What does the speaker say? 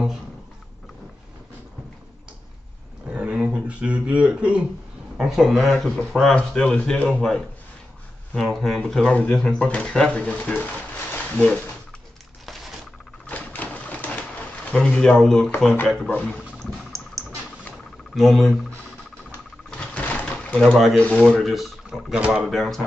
And them motherfuckers still good too. I'm so mad because the fries stale as hell, like, you know what I'm saying? Because I was just in fucking traffic and shit. But let me give you all a little fun fact about me. Normally, whenever I get bored or just got a lot of downtime,